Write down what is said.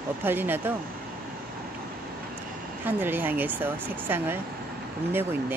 오팔리나도 하늘을 향해서 색상을 뽐내고 있네.